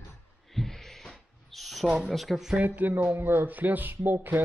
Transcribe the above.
Så jeg skal fat i nogle flere små kasser.